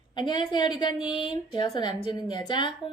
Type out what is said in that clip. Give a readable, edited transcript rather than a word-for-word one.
안녕하세요, 리더님. 배워서 남주는 여자.